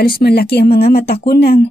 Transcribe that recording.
Halos manlaki ang mga mata ko nang.